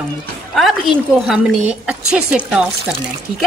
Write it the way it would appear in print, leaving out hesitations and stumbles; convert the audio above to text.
अब इनको हमने अच्छे से टॉस करना है, ठीक है।